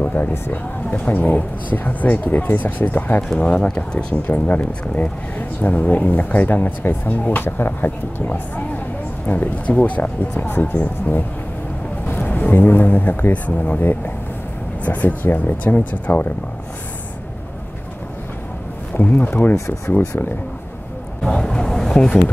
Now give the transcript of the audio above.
状態ですよ。やっぱりね、始発駅で停車してると早く乗らなきゃっていう心境になるんですかね。なのでみんな階段が近い3号車から入っていきます。なので1号車いつも空いてるんですね。N700S なので座席がめちゃめちゃ倒れます。こんな倒れるんですよ。すごいですよね。コンセント。